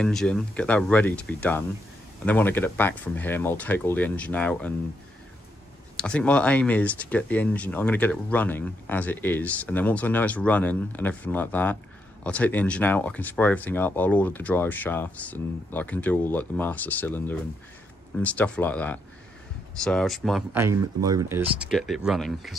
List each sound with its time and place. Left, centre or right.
0.0 s speech: centre
5.9 s speech: centre